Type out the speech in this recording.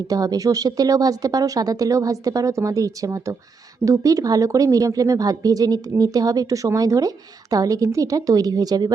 হবে। সর্ষের তেলেও ভাজতে পারো, সাদা তেলেও ভাজতে পারো, তোমাদের ইচ্ছে মতো। দু পিঠ ভালো করে মিডিয়াম ফ্লেমে ভেজে নিতে হবে একটু সময় ধরে, তাহলে কিন্তু এটা তৈরি হয়ে যাবে।